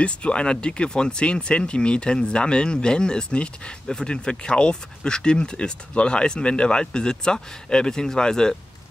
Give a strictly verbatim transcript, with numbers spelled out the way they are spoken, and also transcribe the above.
Bis zu einer Dicke von zehn Zentimetern sammeln, wenn es nicht für den Verkauf bestimmt ist. Soll heißen, wenn der Waldbesitzer äh, beziehungsweise.